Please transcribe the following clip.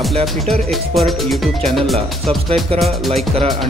आपल्या fitter expert YouTube चॅनलला subscribe करा, लाईक करा आणि.